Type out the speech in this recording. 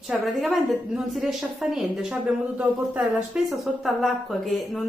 Cioè praticamente non si riesce a fare niente, cioè abbiamo dovuto portare la spesa sotto all'acqua che non